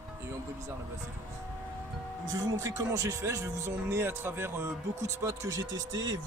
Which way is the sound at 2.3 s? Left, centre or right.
Centre.